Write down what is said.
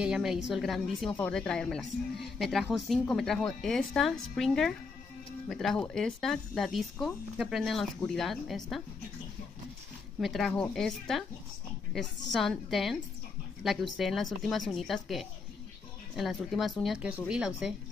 Ella me hizo el grandísimo favor de traérmelas. Me trajo cinco, me trajo esta Springer, me trajo esta, la disco, que prende en la oscuridad, esta. Me trajo esta, es Sundance, la que usé en las últimas uñitas que, en las últimas uñas que subí, la usé.